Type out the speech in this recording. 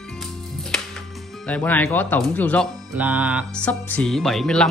Đây, bộ này có tổng chiều rộng là xấp xỉ 75.